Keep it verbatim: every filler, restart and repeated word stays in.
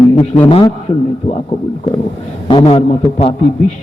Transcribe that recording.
মুসলিমার জন্য দোয়া কবুল করো। আমার মতো পাপী বিশ্ব।